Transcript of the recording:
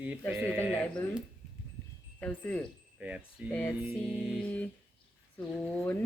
เจ้าซื้อจังไดเบิ้งเจ้าซื้อ 84 840